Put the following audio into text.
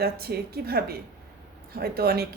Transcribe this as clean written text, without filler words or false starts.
যাচ্ছে কিভাবে? হয়তো অনেক।